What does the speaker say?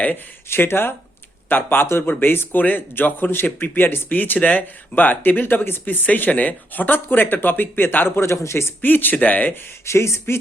সেটা তার পাথওয়ের উপর বেস করে যখন সে প্রিপেয়ার্ড স্পিচ দেয় বা table topic speech সেশনে হঠাৎ করে একটা টপিক পেয়ে তার উপরে যখন সে স্পিচ দেয়, সেই স্পিচ।